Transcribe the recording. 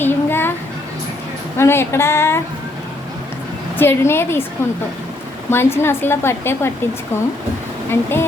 చెయ్యంగా. మనం ఎక్కడ చెడునే తీసుకుంటాం, మంచిని అసలు పట్టించుకోం. అంటే.